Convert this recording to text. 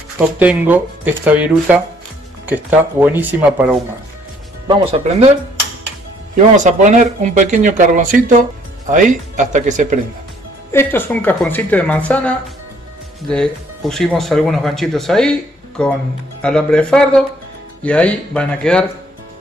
Obtengo esta viruta que está buenísima para ahumar. Vamos a prender y vamos a poner un pequeño carboncito ahí hasta que se prenda. Esto es un cajoncito de manzana. Le pusimos algunos ganchitos ahí con alambre de fardo y ahí van a quedar.